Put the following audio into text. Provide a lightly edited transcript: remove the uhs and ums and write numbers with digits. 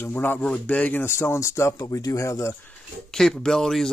And we're not really big into selling stuff, but we do have the capabilities.